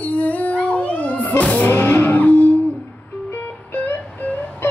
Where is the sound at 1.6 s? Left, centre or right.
Left.